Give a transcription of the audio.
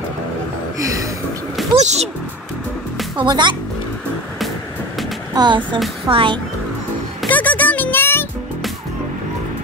What was that? Oh, so fly. Go, go, go, Minai!